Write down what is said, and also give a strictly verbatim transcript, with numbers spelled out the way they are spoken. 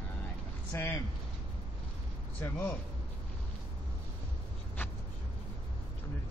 Գցեմ։ Գցեմ, ո։